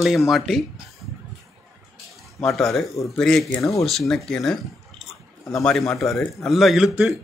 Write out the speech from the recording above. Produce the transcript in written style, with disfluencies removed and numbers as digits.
மாட்டுறாரு. ஒரு பெரிய கேனு, ஒரு சின்ன கேனு, அந்த மாதிரி மாட்டுறாரு. நல்லா இழுத்து.